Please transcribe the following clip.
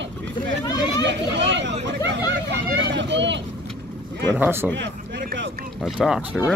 Good hustle. By Tox.